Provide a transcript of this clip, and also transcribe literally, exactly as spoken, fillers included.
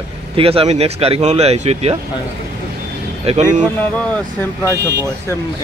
ঠিক আছে, আমি নেক্সট গাড়ীখনলৈ আহিছোঁ এতিয়া। হয়। এইখন? এইখনৰো ছেম প্ৰাইচ হ'ব, ছেম।